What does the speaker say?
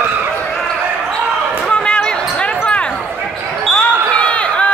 Come on, Mally. Let it fly. Oh, kid.